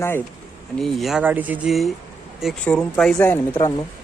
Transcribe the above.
आहेत. आणि ह्या गाडीची जी एक शोरूम प्राईस आहे ना मित्रांनो.